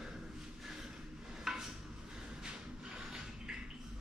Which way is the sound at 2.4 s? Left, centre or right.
Centre.